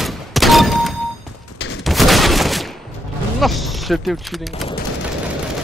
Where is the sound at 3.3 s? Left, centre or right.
Centre.